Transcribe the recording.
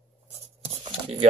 You